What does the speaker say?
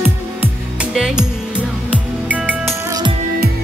Đành lòng.